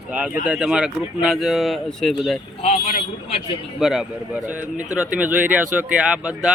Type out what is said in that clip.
તો આ બધા તમારા ગ્રુપના જ છે બધા? હા, અમારા ગ્રુપમાં જ છે બધા. બરાબર. મિત્રો, તમે જોઈ રહ્યા છો કે આ બધા.